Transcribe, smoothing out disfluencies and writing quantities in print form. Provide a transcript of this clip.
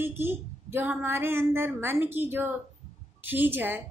की जो हमारे अंदर मन की जो खीझ है।